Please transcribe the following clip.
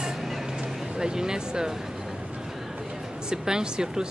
La jeunesse se penche surtout.